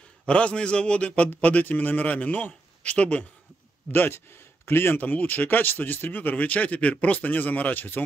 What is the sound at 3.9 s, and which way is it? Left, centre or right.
Speech, left.